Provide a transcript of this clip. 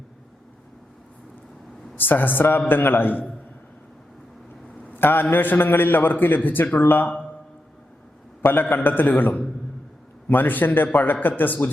സഹസ്രാബ്ദങ്ങളായി. ആ അന്വേഷണങ്ങളിൽ അവർക്ക് ലഭിച്ചിട്ടുള്ള പല കണ്ടെത്തലുകളും മനുഷ്യന്റെ പഴക്കത്തെ.